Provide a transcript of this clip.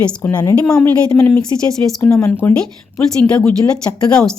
వేసుకున్నానండి. మామూలుగా అయితే మనం మిక్సీ చేసి వేసుకున్నాం అనుకోండి, పులుసు ఇంకా గుజ్జులా చక్కగా వస్తుంది.